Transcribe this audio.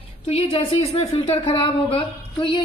तो ये जैसे ही इसमें फिल्टर खराब होगा तो ये